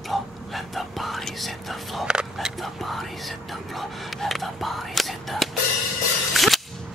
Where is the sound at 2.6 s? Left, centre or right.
Centre.